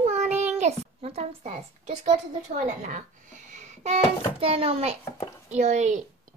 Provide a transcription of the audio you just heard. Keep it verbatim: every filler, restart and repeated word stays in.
Morning. It's not downstairs. Just go to the toilet now. And then I'll make your.